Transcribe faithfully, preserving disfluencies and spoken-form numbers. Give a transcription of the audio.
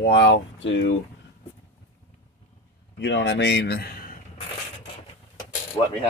While to, you know what I mean, let me have.